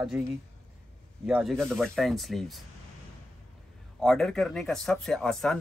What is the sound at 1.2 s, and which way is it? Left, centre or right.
A man's voice, centre.